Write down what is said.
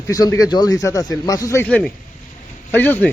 পিছন দিকে জল হিসাত আছিল, মাছুস পাইছিলে নি? পাইছস নি?